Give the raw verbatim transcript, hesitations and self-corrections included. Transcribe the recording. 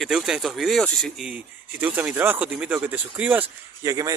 Que te gusten estos videos y si, y si te gusta mi trabajo te invito a que te suscribas y a que me des